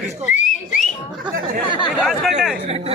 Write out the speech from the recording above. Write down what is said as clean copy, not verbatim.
మీరు రాసుకోండి.